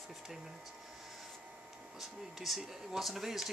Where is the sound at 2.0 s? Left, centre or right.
Centre.